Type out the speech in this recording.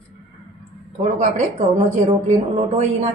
થોડુંક આપણે ઘઉંનો જે રોટલીનો લોટ હોય એ.